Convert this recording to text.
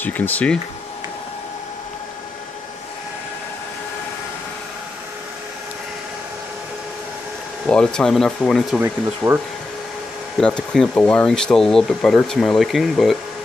You can see. A lot of time and effort went into making this work. Gonna have to clean up the wiring still a little bit better to my liking, but